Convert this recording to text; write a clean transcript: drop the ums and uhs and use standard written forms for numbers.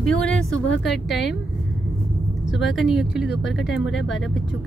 अभी हो रहा है सुबह का टाइम, सुबह का नहीं एक्चुअली दोपहर का टाइम हो रहा है, 12 बज चुके।